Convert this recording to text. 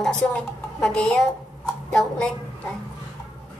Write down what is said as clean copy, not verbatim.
Tạo xương lên và cái đầu cũng lên. Đấy.